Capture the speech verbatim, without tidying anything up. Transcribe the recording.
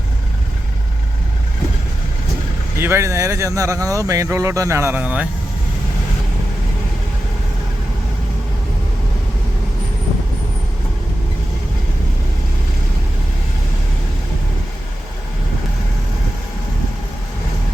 ഈ വഴി നേരെ ചെന്ന് ഇറങ്ങുന്നത് മെയിൻ റോഡിലോട്ട് തന്നെയാണ് ഇറങ്ങുന്നത്.